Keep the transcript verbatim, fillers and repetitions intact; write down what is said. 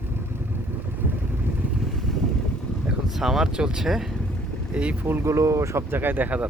এখন সামার চলছে, এই ফুলগুলো সব জায়গায় দেখা যাচ্ছে।